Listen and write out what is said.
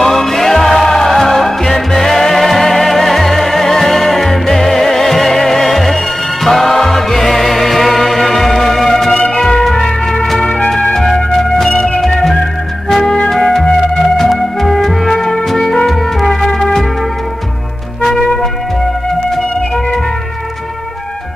Only love can mend it again.